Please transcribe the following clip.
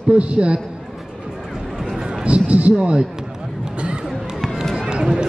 First shot. 6 short.